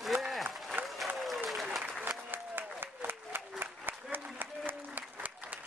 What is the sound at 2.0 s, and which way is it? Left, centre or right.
Applause, right.